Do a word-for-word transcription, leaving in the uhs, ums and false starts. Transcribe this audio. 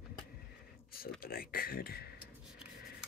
so that I could.